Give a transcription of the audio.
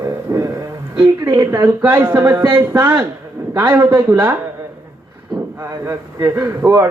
इकडे ये, काय समस्या आहे सांग, काय होतंय तुला?